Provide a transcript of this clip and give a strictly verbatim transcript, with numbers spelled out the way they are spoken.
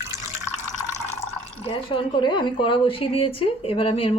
Gas on করে আমি কড়া বসিয়ে দিয়েছি। এবার আমি এর